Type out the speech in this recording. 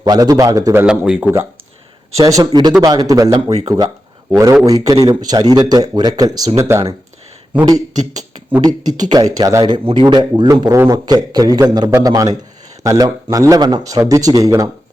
വലതുഭാഗത്ത് വെള്ളം ഒഴിക്കുക. ശേഷം ഇടതുഭാഗത്ത് വെള്ളം ഒഴിക്കുക. ഓരോ ഒഴിക്കലിലും ശരീരത്തെ ഉരക്കൽ സുന്നത്താണ്. മുടി തിക്കിക്കയറ്റുക, അതായത് മുടിയുടെ ഉള്ളും പുറവുമൊക്കെ കഴുകൽ നിർബന്ധമാണ്. നല്ലവണ്ണം ശ്രദ്ധിച്ച് കഴുകണം.